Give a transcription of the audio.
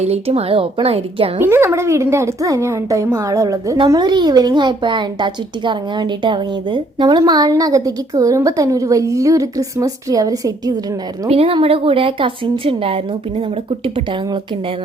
Highlight mall open ആയിരിക്കുകയാണ്. പിന്നെ നമ്മുടെ വീടിന്റെ അടുത്ത് തന്നെയാണ് കേട്ടോ ഈ മാളുള്ളത്. നമ്മളൊരു ഈവനിങ് ആയപ്പോഴാണ് കേട്ടോ ചുറ്റി കറങ്ങാൻ വേണ്ടിയിട്ട് ഇറങ്ങിയത്. നമ്മൾ മാളിനകത്തേക്ക് കയറുമ്പോൾ തന്നെ ഒരു വലിയൊരു ക്രിസ്മസ് ട്രീ അവർ സെറ്റ് ചെയ്തിട്ടുണ്ടായിരുന്നു. പിന്നെ നമ്മുടെ കൂടെ കസിൻസ് ഉണ്ടായിരുന്നു. പിന്നെ നമ്മുടെ കുട്ടിപ്പട്ടാളങ്ങളൊക്കെ ഉണ്ടായിരുന്നു.